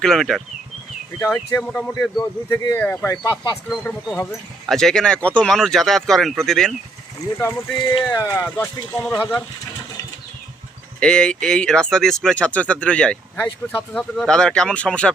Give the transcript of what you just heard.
Kilometre? এটা হচ্ছে মোটামুটি 2 থেকে প্রায় 5 কিলোমিটার মতো হবে। আচ্ছা, এখানে কত মানুষ যাতায়াত করেন প্রতিদিন? মোটামুটি 10 থেকে 15 হাজার। এই এই এই রাস্তা দিয়ে স্কুলের ছাত্রছাত্রীরা যায়? হ্যাঁ, স্কুল ছাত্রছাত্রীরা। তাদের কেমন সমস্যা?